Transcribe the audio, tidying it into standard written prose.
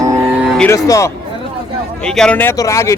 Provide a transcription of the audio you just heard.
গৃহস্থ, এই কারণে এত রাগ।